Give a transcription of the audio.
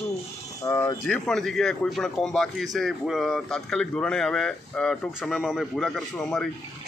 જે પણ જગ્યાએ કોઈ પણ કોમ બાકી છે, તાત્કાલિક ધોરણે હવે ટૂંક સમયમાં અમે પૂરા કરશું. અમારી.